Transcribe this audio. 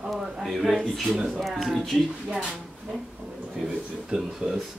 Oh, area itchiness. Yeah. Is it itchy? Yeah. There, over Okay, wait, wait, turn first.